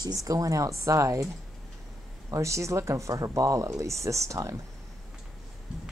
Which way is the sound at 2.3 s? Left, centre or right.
Right.